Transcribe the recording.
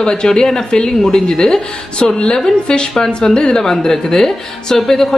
வச்சோடைய என்ன ஃபில்லிங் முடிஞ்சுது. So 11 fish buns வந்து இதில் வந்திருக்குது. ஸோ இப்போ இதை